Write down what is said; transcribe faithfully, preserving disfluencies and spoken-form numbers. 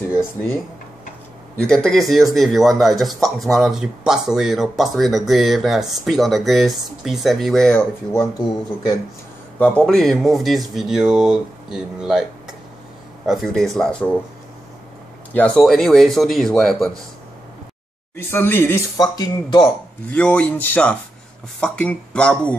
Seriously. You can take it seriously if you want lah. I just fuck his mother, she pass away, you know, pass away in the grave, then I spit on the grave, piss everywhere if you want to, so can. But I'll probably remove this video in like a few days lah, so yeah, so anyway, so this is what happens. Recently, this fucking dog, Leo Inshaf, a fucking babu.